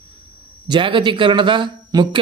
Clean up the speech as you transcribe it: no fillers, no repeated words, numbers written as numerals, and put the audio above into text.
ಜಾಗತೀಕರಣದ ಮುಖ್ಯ.